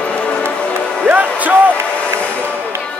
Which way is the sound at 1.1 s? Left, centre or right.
Right.